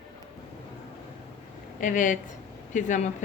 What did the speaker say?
Evet, pizzamı.